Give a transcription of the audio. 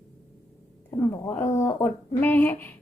ท่านบอกว่าเอออดไม่ให้